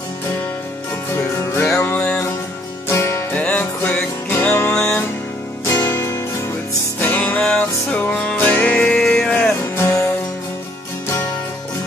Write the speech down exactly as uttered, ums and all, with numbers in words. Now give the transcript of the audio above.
Well, quit rambling and quit gambling. Quit staying out so late at night.